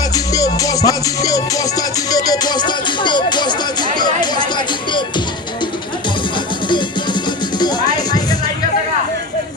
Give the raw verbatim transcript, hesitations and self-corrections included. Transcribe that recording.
De B, gosta de B, gosta de B, gosta de B, gosta de B, gosta de B.